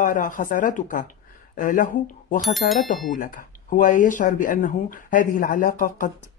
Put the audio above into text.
خسارتك له وخسارته لك. هو يشعر بأنه هذه العلاقة قد.